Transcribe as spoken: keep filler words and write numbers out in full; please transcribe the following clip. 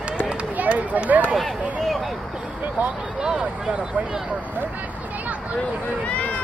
Hey, remember, pop fly, you gotta wait on first base.